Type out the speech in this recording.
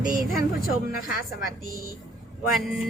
ดีท่านผู้ชมนะคะ สวัสดีวัน